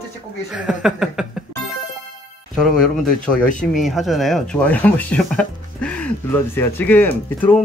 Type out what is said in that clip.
찍고 계시는 것 같은데. 여러분들 저 열심히 하잖아요. 좋아요 한 번씩만 눌러주세요. 지금 들어온.